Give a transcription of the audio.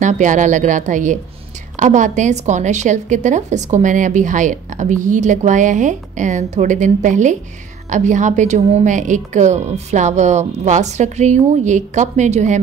इतना प्यारा लग रहा था ये। अब आते हैं इस कॉर्नर शेल्फ की तरफ। इसको मैंने अभी ही लगवाया है थोड़े दिन पहले। अब यहाँ पे जो हूँ मैं एक फ्लावर वास रख रही हूँ। ये कप में जो है।